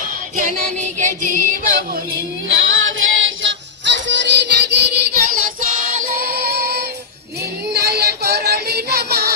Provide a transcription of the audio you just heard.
ಜನನಿಗೆ ಜೀವವು ನಿನ್ನ ವೇಷ, ಹಸುರಿನ ಗಿರಿಗಳ ಸಾಲೆ ನಿನ್ನಯ ಕೊರಳಿನ.